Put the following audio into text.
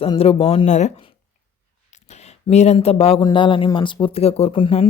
అందరూ బాగున్నారా? మీరంతా బాగుండాలని మనస్ఫూర్తిగా కోరుకుంటున్నాను.